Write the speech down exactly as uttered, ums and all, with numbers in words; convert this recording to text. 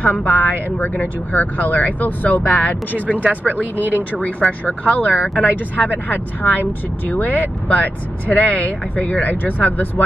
Come by and we're gonna do her color. I feel so bad. She's been desperately needing to refresh her color and I just haven't had time to do it. But today I figured I just have this one.